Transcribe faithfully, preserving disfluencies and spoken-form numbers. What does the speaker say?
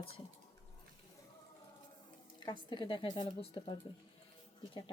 আছে। কাছ থেকে দেখায় তাহলে বুঝতে পারবে। পিকাটা।